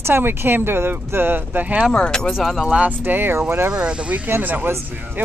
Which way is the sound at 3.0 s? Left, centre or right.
Right.